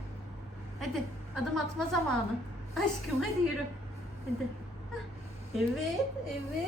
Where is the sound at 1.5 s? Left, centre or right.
Centre.